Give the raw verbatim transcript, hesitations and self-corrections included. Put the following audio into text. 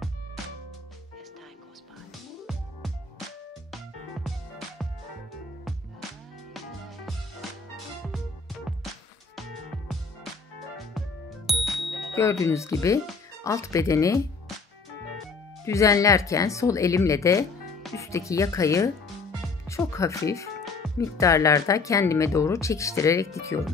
As time goes by. Gördüğünüz gibi alt bedeni düzenlerken sol elimle de üstteki yakayı çok hafif miktarlarda kendime doğru çekiştirerek dikiyorum.